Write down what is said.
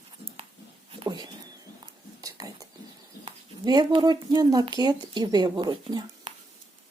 Ой, чекайте. Виворотня, накид і виворотня.